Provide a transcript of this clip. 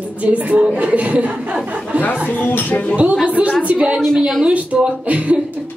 Действовал. Заслушали. Было бы слышно тебя, а не меня, ну и что?